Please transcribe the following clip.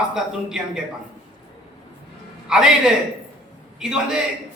Pasta துண்டியான்னு கேட்பாங்க. அதே இது வந்து.